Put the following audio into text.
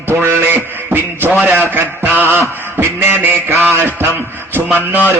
തുള്ളി പിൻചോര കട്ട പിന്നെ നീ കാഷ്ടം ചുമന്നൊരു.